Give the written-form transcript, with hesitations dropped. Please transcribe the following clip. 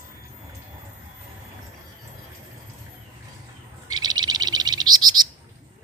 (no speech)